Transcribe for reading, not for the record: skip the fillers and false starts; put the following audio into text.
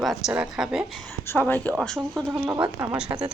বাচ্চারা খাবে। সবাইকে অসংখ্য ধন্যবাদ আমার সাথে।